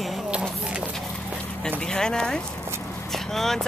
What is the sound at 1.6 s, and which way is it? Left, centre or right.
Speech, centre.